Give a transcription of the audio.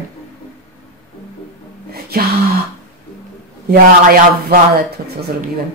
Ja walę to, co zrobiłem.